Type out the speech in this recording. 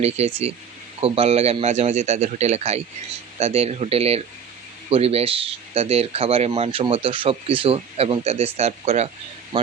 খেয়েছি, খুব ভালো লাগে। আমি মাঝে মাঝে তাদের হোটেলে খাই। তাদের হোটেলের পরিবেশ, তাদের খাবারের মানসম্মত সব কিছু এবং তাদের সার্ভ করা।